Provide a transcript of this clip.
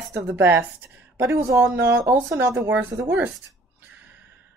Of the best, but it was also not the worst of the worst.